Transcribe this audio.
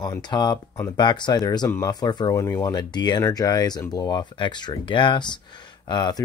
On top. On the back side, there is a muffler for when we want to de-energize and blow off extra gas. Through